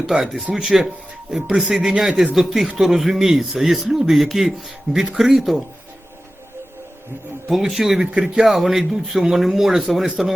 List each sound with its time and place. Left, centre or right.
0.1 s speech: centre
1.5 s speech: centre
7.4 s speech: centre